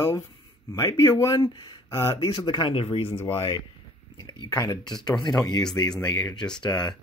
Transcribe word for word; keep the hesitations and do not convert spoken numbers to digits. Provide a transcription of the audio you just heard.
Might be a one. Uh, these are the kind of reasons why you know, you kind of just normally don't use these, and they are just uh,